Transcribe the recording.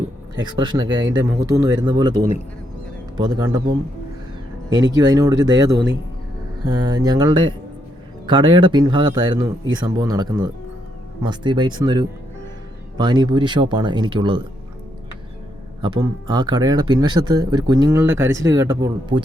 എക്സ്പ്രഷനൊക്കെ അതിന്റെ മുഖത്തുനിന്ന് വരുന്ന പോലെ തോന്നി. അപ്പോൾ അത് കണ്ടപ്പം എനിക്കും അതിനോടൊരു ദയ തോന്നി. ഞങ്ങളുടെ കടയുടെ പിൻഭാഗത്തായിരുന്നു ഈ സംഭവം നടക്കുന്നത്. മസ്തി ബൈറ്റ്സ് എന്നൊരു പാനിപൂരി ഷോപ്പാണ് എനിക്കുള്ളത്. അപ്പം ആ കടയുടെ പിൻവശത്ത് ഒരു കുഞ്ഞുങ്ങളുടെ കരച്ചിൽ കേട്ടപ്പോൾ, പൂച്ച.